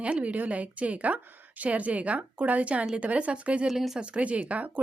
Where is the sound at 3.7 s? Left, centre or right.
Centre.